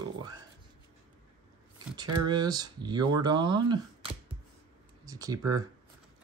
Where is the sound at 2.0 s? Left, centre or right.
Centre.